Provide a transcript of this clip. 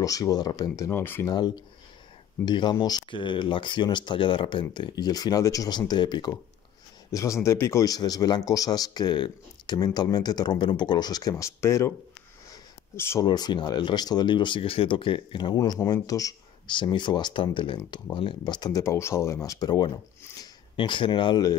Explosivo de repente, ¿no? Al final, digamos que la acción estalla de repente y el final, de hecho, es bastante épico. Es bastante épico y se desvelan cosas que mentalmente te rompen un poco los esquemas, pero solo el final. El resto del libro sí que es cierto que en algunos momentos se me hizo bastante lento, ¿vale? Bastante pausado además, pero bueno, en general.